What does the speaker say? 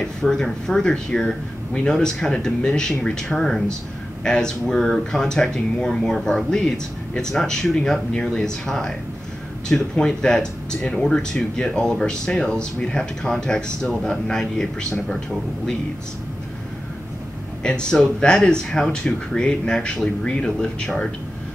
Further and further here, we notice kind of diminishing returns as we're contacting more and more of our leads. It's not shooting up nearly as high, to the point that in order to get all of our sales, we'd have to contact still about 98% of our total leads. And so that is how to create and actually read a LiftChart.